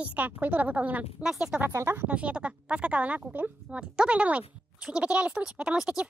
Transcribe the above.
Физическая культура выполнена на все 100%, потому что я только поскакала на кукле. Вот. Топаем домой. Чуть не потеряли стульчик. Это мой штатив.